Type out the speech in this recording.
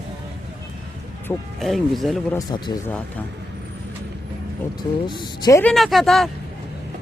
Çok en güzeli burası satıyor zaten. 30. Çeri ne kadar?